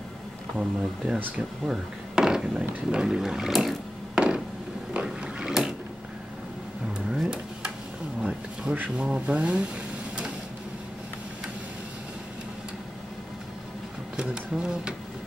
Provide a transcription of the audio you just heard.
On my desk at work back in 1991. Alright, I like to push them all back up to the top.